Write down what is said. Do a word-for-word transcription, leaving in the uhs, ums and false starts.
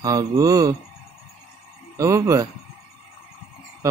ହଁ ଗୋ, ଓ ବାପା।